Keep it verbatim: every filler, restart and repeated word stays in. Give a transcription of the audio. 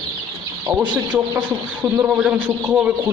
অবশ্যই চোখটা সুন্দরভাবে যখন সূক্ষ্মভাবে খুলে।